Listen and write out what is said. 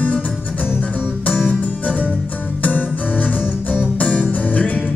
3.